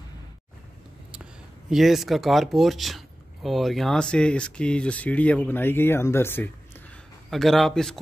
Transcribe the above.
ये इसका car porch और यहाँ से इसकी जो सीढ़ी है वो बनाई गई है अंदर से। अगर आप इसको